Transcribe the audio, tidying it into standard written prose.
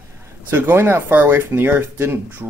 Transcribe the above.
So going that far away from the Earth didn't